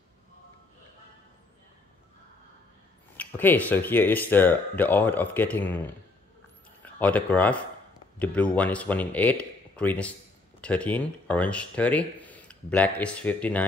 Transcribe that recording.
Okay, so here is the odd of getting autograph. The blue one is 1 in 8, green is 13, orange 30, black is 59.